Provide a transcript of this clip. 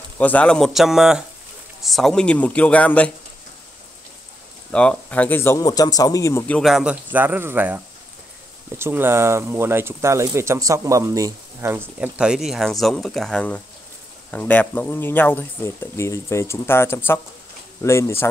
Có giá là 160.000 một kg đây. Đó, hàng cây giống 160.000 một kg thôi, giá rất là rẻ. Nói chung là mùa này chúng ta lấy về chăm sóc mầm thì hàng em thấy thì hàng giống với cả hàng đẹp nó cũng như nhau thôi. Tại vì về chúng ta chăm sóc lên thì sang.